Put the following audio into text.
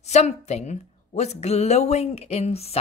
Something was glowing inside.